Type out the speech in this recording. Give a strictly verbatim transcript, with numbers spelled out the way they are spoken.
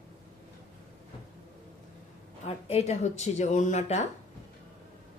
আর এটা হচ্ছে যে ওড়নাটা।